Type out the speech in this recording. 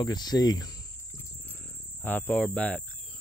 You can see how far back.